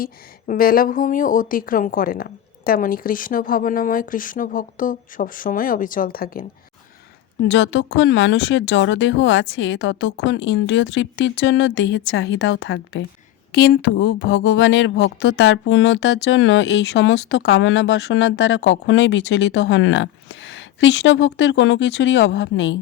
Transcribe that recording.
বেলাভূমিও অতিক্রম করে না। তেমনি কৃষ্ণ ভাবনাময় কৃষ্ণ ভক্ত সবসময় অবিচল থাকেন। যতক্ষণ মানুষের জড়দেহ আছে ততক্ষণ ইন্দ্রিয় তৃপ্তির জন্য দেহের চাহিদাও থাকবে, কিন্তু ভগবানের ভক্ত তার পূর্ণতার জন্য এই সমস্ত কামনা বাসনার দ্বারা কখনোই বিচলিত হন না। কৃষ্ণ ভক্তের কোনো কিছুরই অভাব নেই।